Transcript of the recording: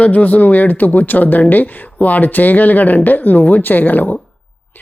చూసి నువ్వు ఏడుతూ కూర్చోవద్దండి. వాడు చేయగలిగాడంటే నువ్వు చేయగలవు.